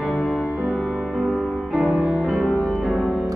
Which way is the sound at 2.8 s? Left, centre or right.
Centre.